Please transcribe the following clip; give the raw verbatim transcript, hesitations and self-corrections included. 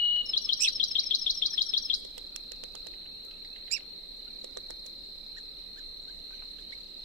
(no speech)